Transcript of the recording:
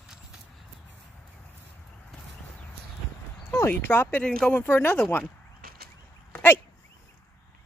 Oh, you drop it and go in for another one. Hey!